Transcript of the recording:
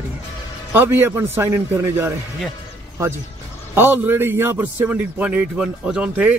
अब ये अपन sign in करने जा रहे हैं। हाँ जी, ऑलरेडी यहाँ पर 17.81 ओजोन थे।